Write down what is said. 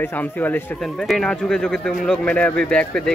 आमसी वाले स्टेशन पे ट्रेन आ चुके हैं, जो कि तुम लोग मैंने अभी बैग पे देख।